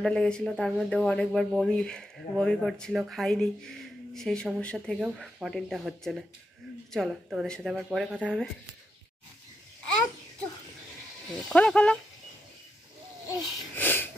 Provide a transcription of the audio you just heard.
লেগেছিলো, তার মধ্যেও অনেকবার বমি বমি করছিল, খাইনি, সেই সমস্যা থেকেও পটিনটা হচ্ছে না। চলো তোমাদের সাথে আবার পরে কথা হবে। খোলো খোলো।